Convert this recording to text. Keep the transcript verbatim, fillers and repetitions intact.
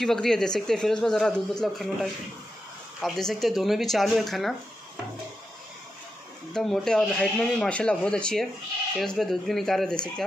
बकरी है, देख सकते हैं। फिर उस पर ज़रा दूध मतलब खाना टाइप आप देख सकते हैं, दोनों भी चालू है खाना, एकदम मोटे और हाइट में भी माशाल्लाह बहुत अच्छी है। फिर उस पर दूध भी निकाल रहे, देख सकते हैं।